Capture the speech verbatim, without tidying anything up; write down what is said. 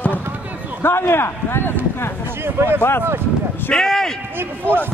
Далее! Пас! Бей!